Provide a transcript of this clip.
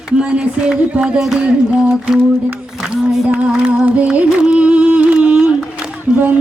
മനസ്സിൽ പകതീണ്ട കൂടെ ആടാവേണം.